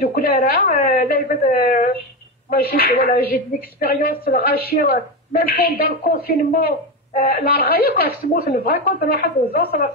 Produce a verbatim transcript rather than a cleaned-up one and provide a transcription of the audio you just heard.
Moi, j'ai, voilà, j'ai de l'expérience, الغاشي, même pendant le confinement, الرغاية كوا في تموت نبغى كنت نروح نزور. Ça m'a.